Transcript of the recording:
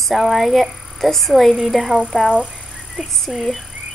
So I get this lady to help out. Let's see.